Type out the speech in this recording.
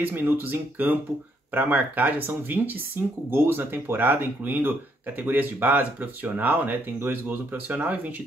Minutos em campo para marcar, já são 25 gols na temporada, incluindo categorias de base, profissional, né? Tem 2 gols no profissional e 23